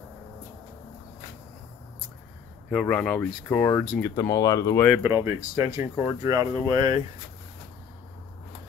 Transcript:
He'll run all these cords and get them all out of the way, but all the extension cords are out of the way.